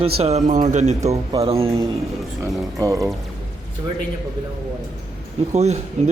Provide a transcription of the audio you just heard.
Sa mga ganito, parang ano, oo. Sa birthday niya po, bilang ko kayo. Kuya, hindi.